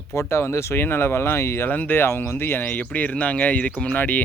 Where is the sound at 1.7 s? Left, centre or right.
Left.